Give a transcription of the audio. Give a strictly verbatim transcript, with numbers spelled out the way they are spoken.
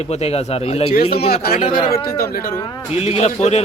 అయిపోతాయి కదా సార్. ఇలా వీళ్ళు గిన కలెక్టర్ దగ్గర పెట్టిద్దాం లెటరు. వీళ్ళు గిన పోలేరు.